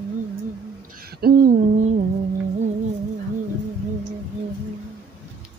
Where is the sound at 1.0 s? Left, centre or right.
Right.